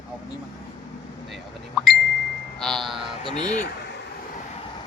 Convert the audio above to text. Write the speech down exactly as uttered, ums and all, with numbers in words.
เอาคันนี้มาให้ นี่เอาคันนี้มาให้ อ่าตัวนี้